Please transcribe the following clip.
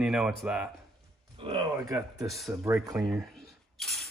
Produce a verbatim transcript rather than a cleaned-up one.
You know it's that. Oh, I got this uh, brake cleaner.